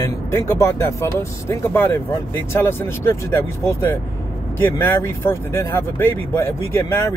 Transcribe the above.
And think about that, fellas. Think about it, bro. They tell us in the scriptures that we're supposed to get married first and then have a baby. But if we get married,